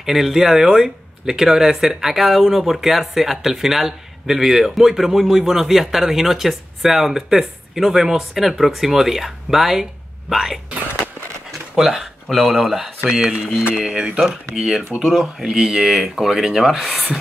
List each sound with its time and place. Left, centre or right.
0.0 s speech: centre
11.7 s a sound: centre
12.4 s speech: centre
13.8 s speech: centre